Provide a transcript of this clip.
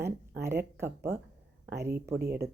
ഞാൻ 1/2 കപ്പ് അരിപ്പൊടി എടുത്തു.